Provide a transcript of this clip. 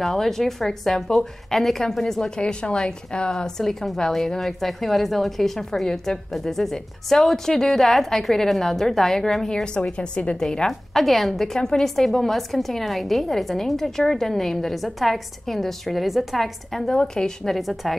Technology, for example, and the company's location like Silicon Valley. I don't know exactly what is the location for YouTube, but this is it. So to do that, I created another diagram here so we can see the data. Again, the company's table must contain an ID that is an integer, the name that is a text, industry that is a text, and the location that is a text.